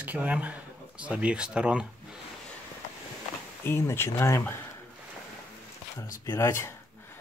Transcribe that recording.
С обеих сторон и начинаем разбирать.